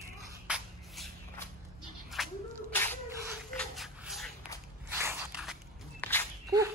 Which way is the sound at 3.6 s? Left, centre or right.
Centre.